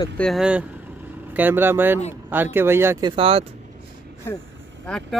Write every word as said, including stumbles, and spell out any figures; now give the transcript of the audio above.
सकते हैं cameraman are के भैया के साथ। एक्टर।